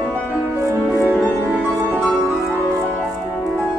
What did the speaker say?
(no speech)